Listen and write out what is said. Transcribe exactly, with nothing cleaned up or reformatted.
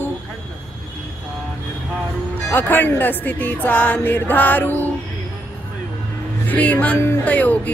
अखंड स्थितीचा निर्धारू. अखंड स्थितीचा निर्धारू. श्रीमंत योगी. श्रीमंत योगी.